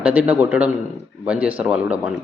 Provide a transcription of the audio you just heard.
అడ్డదిడ్డ కొట్టడం బంద్ చేస్తారు వాళ్ళు కూడా బండ్లు.